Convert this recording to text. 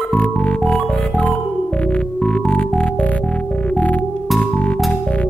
(no speech)